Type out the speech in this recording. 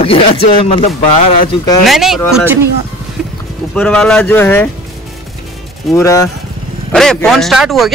जो है मतलब बाहर आ चुका है। नहीं, कुछ नहीं हुआ। ऊपर वाला जो है पूरा। अरे फोन स्टार्ट हुआ क्या?